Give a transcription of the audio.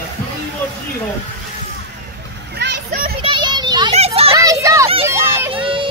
Primo giro. Dai Sofi, dai Eli! Dai Sofi!